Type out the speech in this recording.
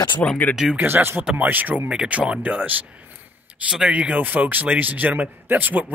That's what I'm going to do, because that's what the Maestro Megatron does. So there you go, folks, ladies and gentlemen. That's what